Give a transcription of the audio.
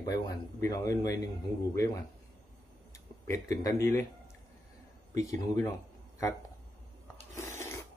ไปว่างั้นพี่น้องเอ้ย หน่วยหนึ่งหูดูบเลยว่างั้น เผ็ดขึ้นทันทีเลย พริกขี้หนูพี่น้อง คัก